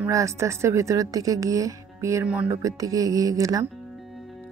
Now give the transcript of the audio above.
আমরা আস্তে আস্তে ভেতরের দিকে গিয়ে বিয়ের মণ্ডপের দিকে এগিয়ে গেলাম।